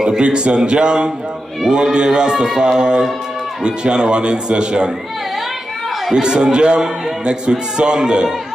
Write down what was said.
The Brixton Jam, World Day Rastafari with Channel One in session. Brixton Jam next week Sunday.